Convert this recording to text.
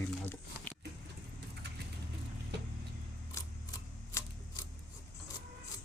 Mat.